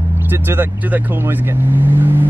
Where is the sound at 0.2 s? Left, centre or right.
Right.